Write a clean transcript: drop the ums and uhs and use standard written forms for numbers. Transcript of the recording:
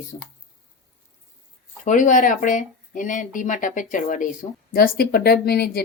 થોડી વાર આપણે એને ધીમા તાપે ચડવા દઈશું. 10થી 15 મિનિટ.